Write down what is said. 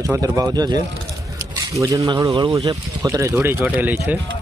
76 ભાવ છે. વજનમાં થોડું હળવું છે, કોતરે ધોળી ચોટેલી છે.